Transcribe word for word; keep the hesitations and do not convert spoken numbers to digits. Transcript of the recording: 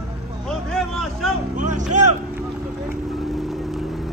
Vamos ver, bolachão, bolachão!